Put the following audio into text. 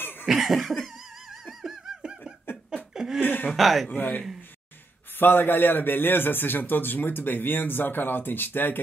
Vai. Vai. Fala galera, beleza? Sejam todos muito bem-vindos ao canal Authentic.